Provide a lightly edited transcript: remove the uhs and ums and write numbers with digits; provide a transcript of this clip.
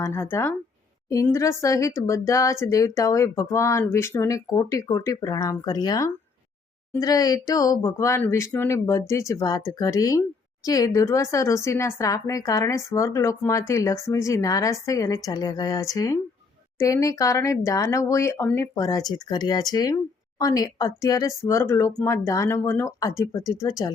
હતા. ઇન્દ્ર સહિત બધા જ દેવતાઓએ ભગવાન વિષ્ણુને કોટી કોટી પ્રણામ કર્યા. ઇન્દ્રએ તો ભગવાન વિષ્ણુને બધી જ વાત કરી કે દુર્વાસા ઋષિના શ્રાપને કારણે સ્વર્ગલોકમાંથી લક્ષ્મીજી નારાજ થઈ અને ચાલ્યા ગયા છે. તેને કારણે દાનવોએ અમને પરાજિત કર્યા છે અને અત્યારે સ્વર્ગલોકમાં દાનવોનું આધિપત્ય ચાલી.